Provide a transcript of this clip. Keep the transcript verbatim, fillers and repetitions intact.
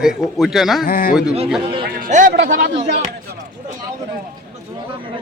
ওইটা না, ওই দুগুলো।